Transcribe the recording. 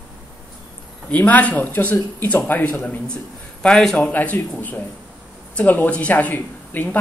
淋巴球就是一种白血球的名字，白血球来自于骨髓，这个逻辑下去，淋巴。